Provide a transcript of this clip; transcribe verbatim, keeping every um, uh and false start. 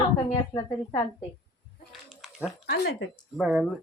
कमी असला तरी चालते. आणलाय तर. बघा.